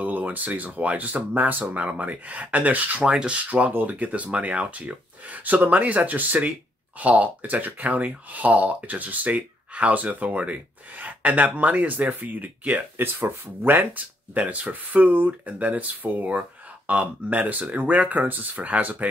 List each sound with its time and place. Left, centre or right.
0.0 s speech: right
12.9 s speech: right